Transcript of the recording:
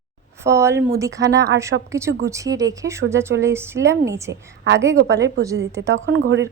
ফল, মুদিখানা আর সব কিছু গুছিয়ে রেখে সোজা চলে এসেছিলাম নিচে আগে গোপালের পুজো দিতে। তখন ঘড়ির